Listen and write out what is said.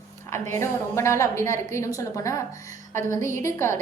அந்த இடம் ரொம்ப நாள் அப்படி தான் இருக்குது. இன்னும் சொல்லப்போனால் அது வந்து இடுகாடு.